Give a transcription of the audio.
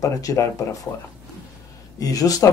Para tirar para fora. E justamente